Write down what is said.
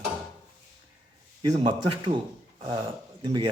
ಇದು ಮತ್ತಷ್ಟು ನಿಮಗೆ.